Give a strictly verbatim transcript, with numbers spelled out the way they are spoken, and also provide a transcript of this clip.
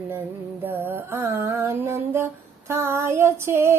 આનંદ થાય છે.